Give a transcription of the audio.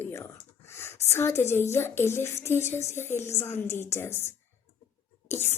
Sadece ya Elif diyeceğiz ya Elzan diyeceğiz. İkisi.